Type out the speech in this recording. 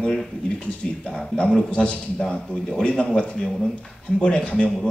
일으킬 수 있다. 나무를 고사시킨다. 또 이제 어린 나무 같은 경우는 한 번의 감염으로.